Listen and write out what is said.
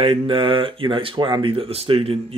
Then, you know, it's quite handy that the student